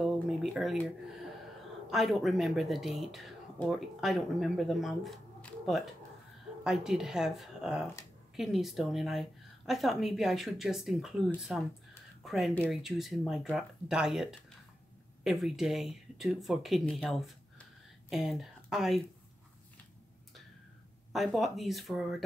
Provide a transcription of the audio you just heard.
Maybe earlier. I don't remember the date or I don't remember the month, but I did have a kidney stone, and I thought maybe I should just include some cranberry juice in my diet every day for kidney health. And I bought these for